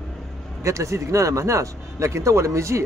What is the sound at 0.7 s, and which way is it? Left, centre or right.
Speech, right.